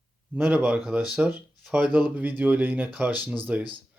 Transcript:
Merhaba arkadaşlar, faydalı bir video ile yine karşınızdayız.